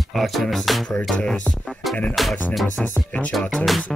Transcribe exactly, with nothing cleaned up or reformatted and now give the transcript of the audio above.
Arch Nemesis Protos, and an Arch Nemesis Echatos.